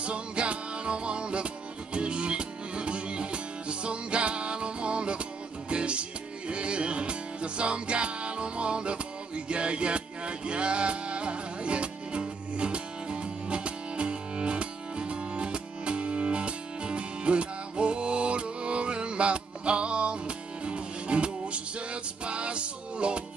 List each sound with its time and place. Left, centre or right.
0.0 s music: right